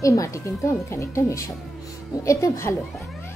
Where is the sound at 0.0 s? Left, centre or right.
Left.